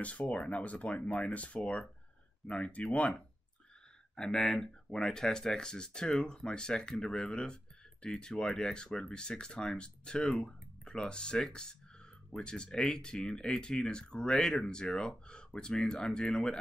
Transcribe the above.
4, and that was the point minus 4, 91. And then when I test x is 2, my second derivative, d2y dx squared, will be 6 times 2 plus 6, which is 18. 18 is greater than 0, which means I'm dealing with